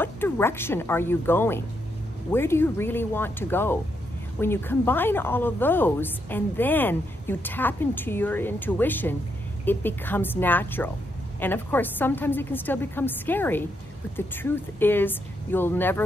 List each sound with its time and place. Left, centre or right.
0.0 s speech: centre